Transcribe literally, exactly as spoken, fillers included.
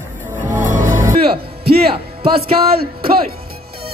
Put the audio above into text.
Für Pierre Pascal Kolb.